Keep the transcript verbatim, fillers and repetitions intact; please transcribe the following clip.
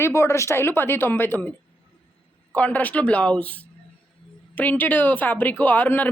Border style పది తొంభై తొమ్మిది. కాంట్రాస్ట్లో blouse, printed fabric ఆరున్నర.